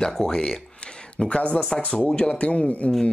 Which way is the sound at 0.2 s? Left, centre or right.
Left.